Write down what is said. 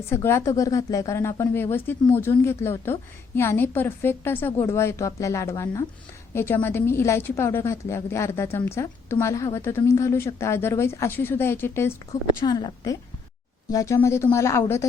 सगळा तगर घातला आहे, कारण आपण व्यवस्थित मोजून घेतलं होतं. याने परफेक्ट असा गोडवा येतो आपल्या लाडवांना. याच्यामध्ये मी इलायची पावडर घातली अगदी अर्धा चमचा. तुम्हाला हवं तर तुम्ही घालू शकता, अदरवाईज अशी सुद्धा याची टेस्ट खूप छान लागते. याच्यामध्ये तुम्हाला आवडत